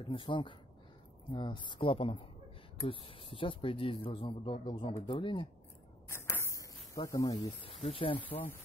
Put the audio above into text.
Шланг с клапаном. То есть сейчас, по идее, должно быть давление. Так оно и есть. Включаем шланг.